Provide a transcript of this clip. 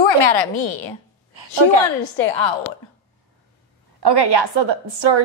Weren't mad at me. She wanted to stay out. Okay, yeah, so the story.